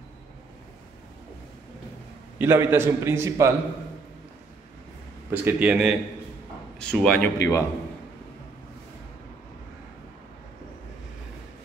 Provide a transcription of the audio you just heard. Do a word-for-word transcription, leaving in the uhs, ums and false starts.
Y la habitación principal, pues que tiene su baño privado.